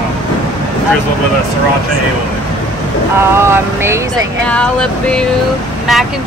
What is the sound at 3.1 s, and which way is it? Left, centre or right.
Vehicle, centre.